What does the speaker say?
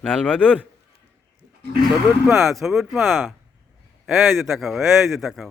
লাল বাহাদুর, ছবি উঠমা, ছবি উঠমা। এই যে তাকাও, এই যে তাকাও।